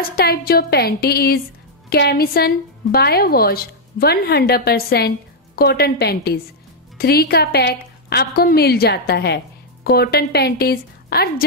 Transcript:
First type जो panty is Kemison bio wash 100% cotton panties. 3 का pack आपको मिल जाता है। Cotton panties are.